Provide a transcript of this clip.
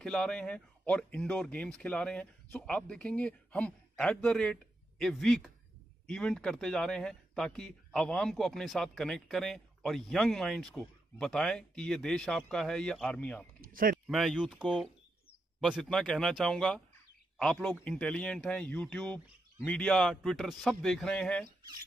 खिला रहे हैं और इंडोर गेम्स खिला रहे हैं। सो आप देखेंगे हम at the rate a week event करते जा रहे हैं ताकि आवाम को अपने साथ कनेक्ट करें और यंग माइंड्स को बताएं कि ये देश आपका है, ये आर्मी आपकी है। सर। मैं यूथ को बस इतना कहना चाहूंगा, आप लोग इंटेलिजेंट हैं, यूट्यूब, मीडिया, ट्विटर सब देख रहे हैं।